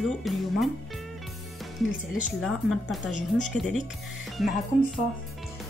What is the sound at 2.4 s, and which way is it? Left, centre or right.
Speech, centre.